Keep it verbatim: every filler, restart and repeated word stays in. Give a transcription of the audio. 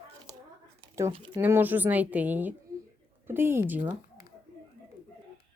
То, не можу знайти її. Куди її діла?